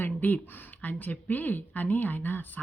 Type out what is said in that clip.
అని చెప్పి అని ఆయన.